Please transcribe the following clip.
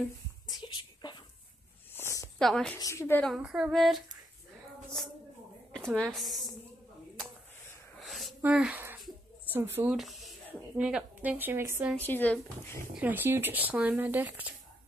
Got my sister's bed on her bed. It's a mess. Or some food. Makeup thing she makes them. She's a huge slime addict.